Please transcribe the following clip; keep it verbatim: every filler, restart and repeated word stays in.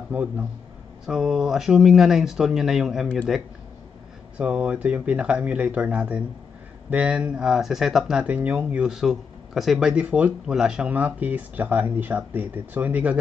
Mode, no? So, assuming na na-install nyo na yung EmuDeck. So, ito yung pinaka-emulator natin. Then, uh, set up natin yung Yuzu. Kasi by default, wala siyang mga keys, tsaka hindi siya updated. So, hindi.